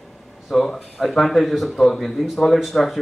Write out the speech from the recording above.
So, advantages of tall buildings. Taller structures.